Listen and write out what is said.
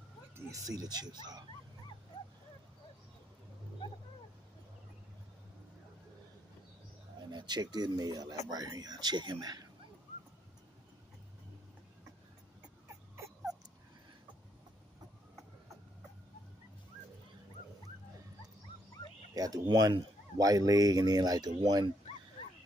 Get these cedar chips off. And now check this male out right here. Check him out. Got the one white leg and then like the one